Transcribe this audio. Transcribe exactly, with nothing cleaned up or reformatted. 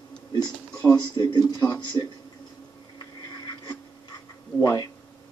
Is caustic and toxic. Why?